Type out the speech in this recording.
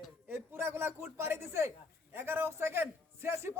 এই পুরাগুলা কুট পাড়ি দিছে 11 সেকেন্ড 86।